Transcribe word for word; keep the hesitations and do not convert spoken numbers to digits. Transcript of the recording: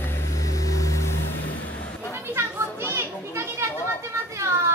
久美さん、こっち日陰で集まってますよ。